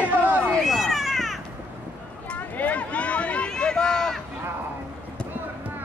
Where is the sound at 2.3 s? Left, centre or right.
Left; by 4.2 s centre.